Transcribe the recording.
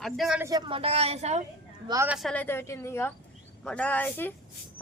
అర్ధ గంట సేపు మంటగా వేసాం, బాగా అసలు అయితే పెట్టింది. ఇక మంటగా వేసి.